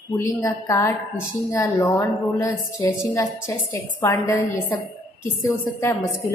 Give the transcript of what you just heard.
Pulling a cart, pushing a lawn roller, stretching a chest expander, ये सब किससे हो सकता है? मस्कुलर।